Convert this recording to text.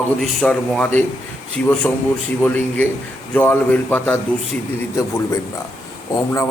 জগদীশ্বর মহাদেব শিবশম্ভুর শিবলিঙ্গে জল, বেলপাতা, দুঃস্মৃতি দিতে ভুলবেন না। ওম নমঃ।